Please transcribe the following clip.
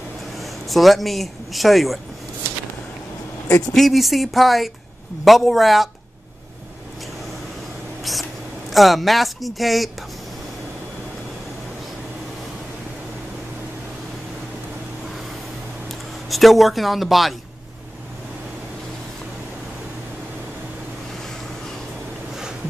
So let me show you it. It's PVC pipe, bubble wrap, masking tape. Still working on the body.